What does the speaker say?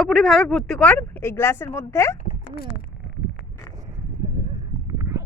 পুরোপুরিভাবে ভর্তি কর এই গ্লাসের মধ্যে।